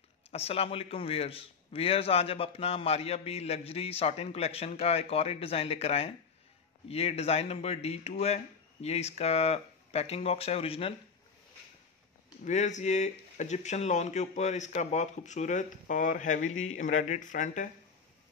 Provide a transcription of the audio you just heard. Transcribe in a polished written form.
अस्सलाम वालेकुम व्यूअर्स, आज अब अपना Maria B luxury satin collection का एक और एक डिज़ाइन लेकर आए हैं। ये design number D2 है। ये इसका पैकिंग बॉक्स है ओरिजिनल। व्यूअर्स, ये इजिप्शियन लॉन के ऊपर इसका बहुत खूबसूरत और heavily embroidered front है।